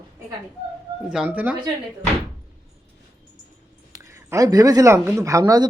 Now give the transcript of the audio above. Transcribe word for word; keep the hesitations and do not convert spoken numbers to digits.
এখানে। জানতে না? ওই জন্যই তো। আমি ভেবেছিলাম, কিন্তু ভাবনা যে।